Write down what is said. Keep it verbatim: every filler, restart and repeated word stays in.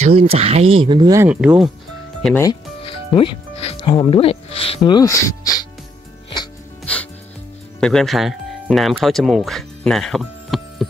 ชื่นใจเพื่อนๆดูเห็นไหม อุ้ยหอมด้วย เพื่อนๆคะน้ำเข้าจมูกน้ำ